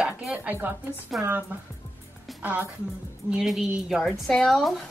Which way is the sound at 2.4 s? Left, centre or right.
Right.